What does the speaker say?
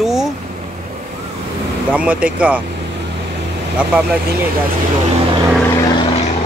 Tu sama teka. RM18 kat sekilo.